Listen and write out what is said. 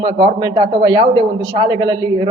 Government ಅಥವಾ ಯಾವುದೇ ಒಂದು ಶಾಲೆಗಳಲ್ಲಿ.